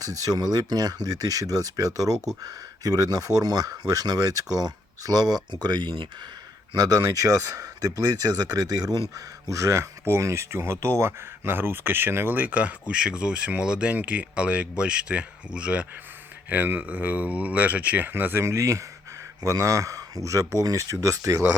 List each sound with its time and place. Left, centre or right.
0.0 s speech: right
6.7 s speech: right